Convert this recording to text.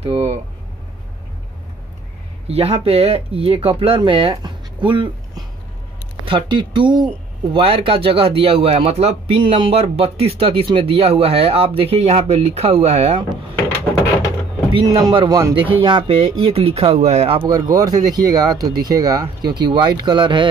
तो यहाँ पे ये कपलर में कुल 32 वायर का जगह दिया हुआ है, मतलब पिन नंबर 32 तक इसमें दिया हुआ है। आप देखिए यहाँ पे लिखा हुआ है पिन नंबर 1, देखिए यहाँ पे एक लिखा हुआ है। आप अगर गौर से देखिएगा तो दिखेगा, क्योंकि वाइट कलर है।